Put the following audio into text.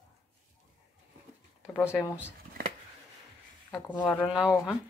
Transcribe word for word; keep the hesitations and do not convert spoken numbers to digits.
Entonces procedemos a acomodarlo en la hoja.